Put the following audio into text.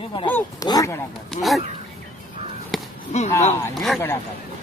बराबर, बराबर। हाँ, ये बराबर।